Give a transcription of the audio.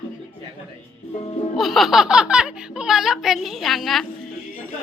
โอ้ยมาแล้วเป็นนี่อย่างอะ